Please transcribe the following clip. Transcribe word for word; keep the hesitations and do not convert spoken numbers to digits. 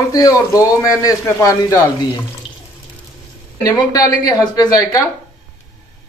थे और दो मैंने इसमें पानी डाल दिए। नमक डालेंगे हस्बे जायका।